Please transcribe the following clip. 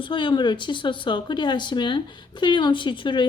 소유물을 치소서. 그리하시면 틀림없이 주를